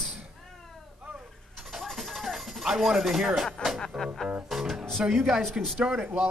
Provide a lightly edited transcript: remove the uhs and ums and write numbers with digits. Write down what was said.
I wanted to hear it. So you guys can start it while